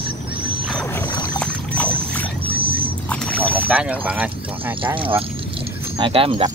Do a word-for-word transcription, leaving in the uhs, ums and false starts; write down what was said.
Còn một cái nữa các bạn ơi, còn hai cái nữa các bạn. Hai cái mình đặt.